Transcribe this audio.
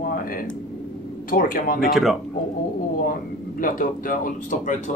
torkar man den Mycket bra. Och blöta upp det och stoppar i.